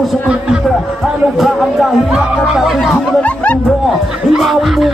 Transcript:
Puso kong ito. Ano ba ang dahilan at bakit ginanito mo? Hinawi mo.